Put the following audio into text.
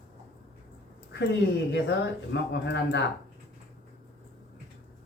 클릭해서 이만큼 할란다.